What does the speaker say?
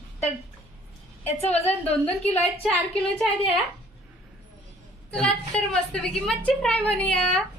तर याचं वजन 2-2 किलो आहे, 4 किलोच्या आहेत या. चला तर मस्तपैकी मच्छी फ्राय बनवूया.